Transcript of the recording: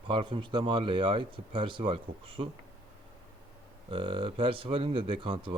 Parfums de Marly'e ait Percival kokusu. Percival'in de dekantı var.